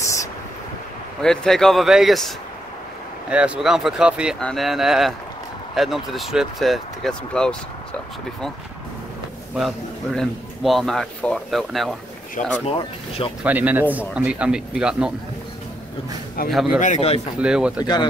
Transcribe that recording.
We're here to take over Vegas. Yeah, so we're going for coffee and then heading up to the Strip to get some clothes. So it should be fun. Well, we're in Walmart for about an hour. Shop smart. Shop 20 minutes, Walmart. And we got nothing. We haven't got a fucking clue what they're doing.